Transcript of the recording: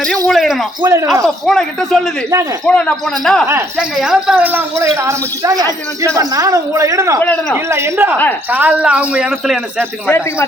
ஊழையிடணும். ஊழையிடணும். அப்ப பூனை கிட்ட சொல்லுது, பூனை என்ன போனா எங்க இனத்தார் எல்லாம் ஊழையிட ஆரம்பிச்சுட்டாங்க, இப்ப நானும் ஊழையிடணும். இல்ல என்றா காலைல அவங்க இனத்துல என்ன சேர்த்துக்க மாட்டாங்க.